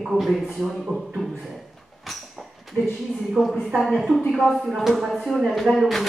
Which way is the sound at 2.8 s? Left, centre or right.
Left.